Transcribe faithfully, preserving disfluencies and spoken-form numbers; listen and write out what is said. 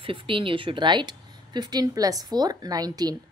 fifteen you should write. fifteen plus four, nineteen.